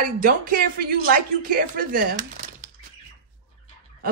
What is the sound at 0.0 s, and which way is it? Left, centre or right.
A woman's voice, right.